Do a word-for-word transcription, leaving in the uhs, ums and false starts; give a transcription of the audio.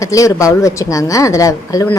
பக்கத்துலேயே ஒரு பவுல் வச்சுக்கோங்க. அதில் கழுவுன.